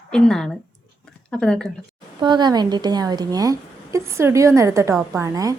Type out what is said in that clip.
ഇന്നാണ്. അപ്പോൾ നമുക്ക് അവിടെ പോകാൻ വേണ്ടിയിട്ട് ഞാൻ ഒരുങ്ങിയേ. ഇത് സ്റ്റുഡിയോന്ന് എടുത്ത ടോപ്പാണ്.